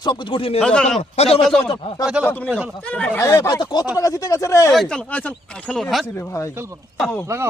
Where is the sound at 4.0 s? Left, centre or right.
Left.